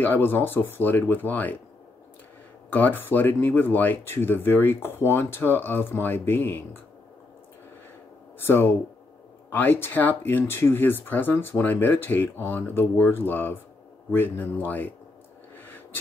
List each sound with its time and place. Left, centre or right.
0.0 s speech: left
2.7 s speech: left
8.4 s speech: left
15.5 s a sound: left